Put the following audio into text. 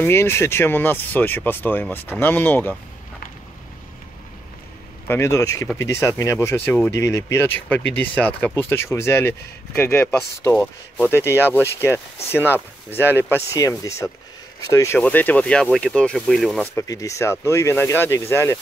Меньше, чем у нас в Сочи по стоимости. Намного. Помидорочки по 50 меня больше всего удивили. Перчик по 50. Капусточку взяли КГ по 100. Вот эти яблочки Синап взяли по 70. Что еще? Вот эти вот яблоки тоже были у нас по 50. Ну и виноградик взяли.